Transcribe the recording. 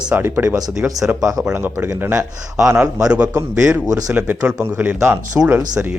அடிப்படை வசதிகள் சிறப்பாக வழங்கப்படுகின்றன. ஆனால் மறுபக்கம் வேறு ஒரு சில பெட்ரோல் பங்குகளில் தான் சூழல் சரியில்லை.